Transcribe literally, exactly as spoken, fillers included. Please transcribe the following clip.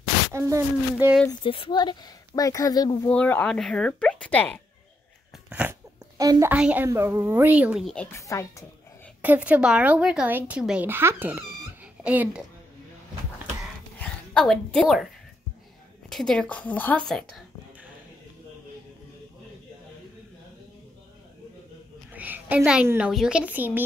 And then there's this one my cousin wore on her birthday. And I am really excited because tomorrow we're going to Manhattan. And oh, and door to their closet. And I know you can see me.